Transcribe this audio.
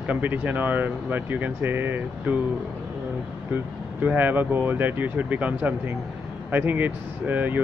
Competition, or what you can say, to have a goal that you should become something. I think it's.